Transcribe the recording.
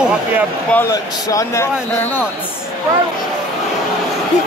Up your bollocks, son. Right in the nuts.